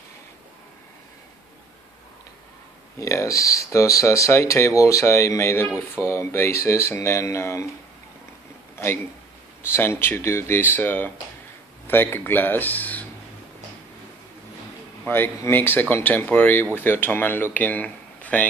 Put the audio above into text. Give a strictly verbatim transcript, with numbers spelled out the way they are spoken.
Yes, those uh, side tables I made it with uh, bases, and then um, I sent to do this uh, thick glass. I mix a contemporary with the Ottoman looking thing.